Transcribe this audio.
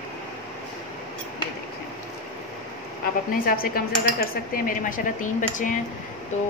ये देखें, आप अपने हिसाब से कम ज़्यादा कर सकते हैं। मेरे माशाल्लाह 3 बच्चे हैं तो।